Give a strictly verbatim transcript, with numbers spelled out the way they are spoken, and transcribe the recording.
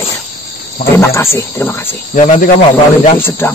Terima kasih, terima kasih. Ya, nanti kamu hafalin ya. Sedang.